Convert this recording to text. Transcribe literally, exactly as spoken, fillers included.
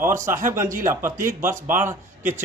और साहेबगंज जिला प्रत्येक वर्ष बाढ़ के।